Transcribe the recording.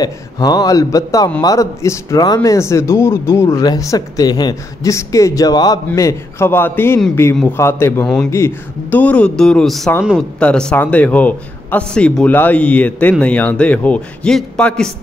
हाँ, अलबत्ता मर्द इस ड्रामे से दूर दूर रह सकते हैं, जिसके जवाब में ख़वातीन भी मुखातिब होंगी। दूरू दूरू सानू तरसांदे हो, असी बुलाइए ते नहीं आंदे हो। ये पाकिस्तान।